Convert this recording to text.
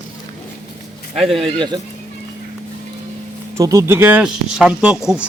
এই দেখেন, এদিকে আসেন। চতুর্দিকে শান্ত, খুব।